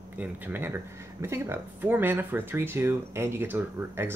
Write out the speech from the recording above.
in Commander. I mean, think about it. 4 mana for a 3/2, and you get to